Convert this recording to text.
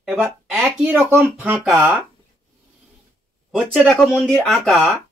এবার একই রকম ফাঁকা হচ্ছে দেখো মন্দির আঁকা।